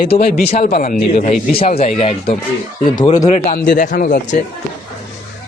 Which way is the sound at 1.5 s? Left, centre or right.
Left.